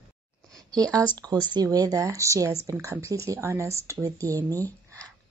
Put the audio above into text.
He asked Khosi whether she has been completely honest with Yemi.